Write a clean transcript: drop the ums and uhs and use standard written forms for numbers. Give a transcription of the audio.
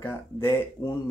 De un